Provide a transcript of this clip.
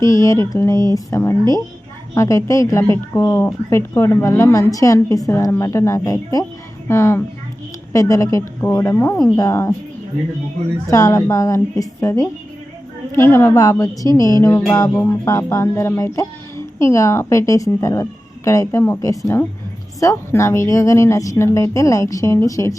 Year ఇట్లనే చేస్తామండి. మాకైతే ఇట్లా పెట్టుకోవడం వల్ల మంచిగా అనిపిస్తుంది అనమాట. నాకైతే పెద్దలకు పెట్టుకోవడము ఇంకా చాలా బాగా అనిపిస్తుంది. ఇంకా మా బాబు వచ్చి, నేను, మా బాబు, మా పాప అందరం అయితే ఇంకా పెట్టేసిన తర్వాత ఇక్కడైతే మొక్కేసినాము. సో నా వీడియో కానీ నచ్చినట్లయితే లైక్ చేయండి, షేర్.